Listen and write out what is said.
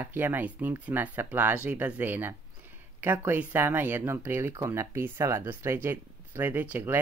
Fotografijama i snimcima sa plaže i bazena. Kako je i sama jednom prilikom napisala, do sledećeg.